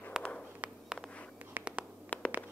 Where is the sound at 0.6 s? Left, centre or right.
Right.